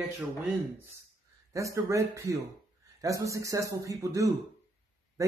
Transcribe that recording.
At your wins. That's the red pill. That's what successful people do. They